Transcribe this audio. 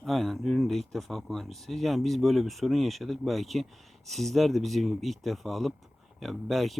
Aynen, ürünü de ilk defa kullanıcısıyız. Yani biz böyle bir sorun yaşadık. Belki sizler de bizim gibi ilk defa alıp ya belki.